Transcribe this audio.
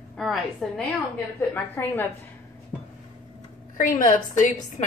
All right, so now I'm going to put my cream of soups, my